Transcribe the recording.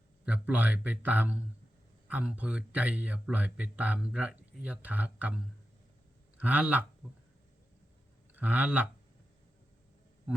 อย่าปล่อยไปตาม อำเภอใจอย่าปล่อยไปตามยถากรรม หาหลัก หาหลัก